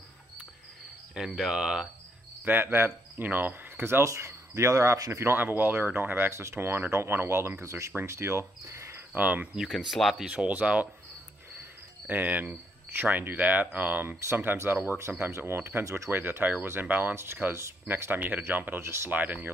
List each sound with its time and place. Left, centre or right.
1.1 s cricket: centre
2.4 s speech: right
5.1 s speech: right
9.1 s speech: right
9.9 s speech: centre
10.2 s cricket: centre
10.5 s speech: right
12.1 s speech: right
16.1 s speech: right
19.0 s speech: right